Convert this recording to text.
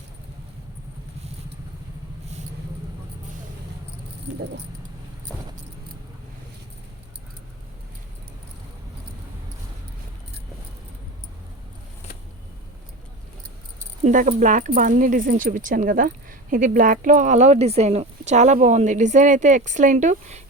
ఇదిగో. ఇందాక black bandhani design చూపించాను కదా, ఇది బ్లాక్లో all over design చాలా బాగుంది. డిజైన్ అయితే ఎక్సలెంట్.